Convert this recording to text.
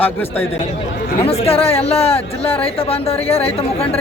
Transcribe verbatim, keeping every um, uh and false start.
ಆಗ್ರಹಿಸ್ತಾ ಇದ್ದೇನೆ. ನಮಸ್ಕಾರ ಎಲ್ಲ ಜಿಲ್ಲಾ ರೈತ ಬಾಂಧವರಿಗೆ, ರೈತ ಮುಖಂಡರಿಗೆ.